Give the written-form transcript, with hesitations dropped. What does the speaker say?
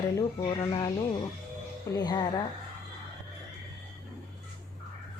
పూర్ణాలు, పులిహోర.